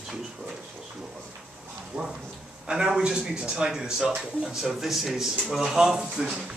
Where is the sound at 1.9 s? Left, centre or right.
Right.